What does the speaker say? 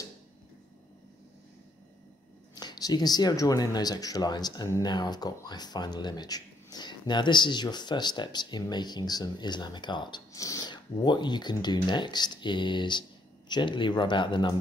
So you can see I've drawn in those extra lines, and now I've got my final image. Now this is your first steps in making some Islamic art. What you can do next is gently rub out the numbers.